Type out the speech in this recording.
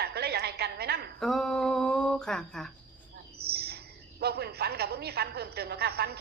ก็เลยอยากให้กันไว้นำ โอ้ ค่ะ ค่ะ บ่พื้นฝันก็บ่มีฝันเพิ่มเติมหรอกค่ะ ฝันแ